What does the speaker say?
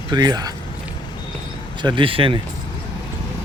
प्रिया च्या दिशेने.